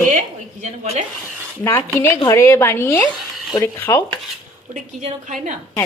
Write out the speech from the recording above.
ওই কি যেন বলে, না কিনে ঘরে বানিয়ে করে খাও। ওটা কি যেন খায় না। হ্যাঁ।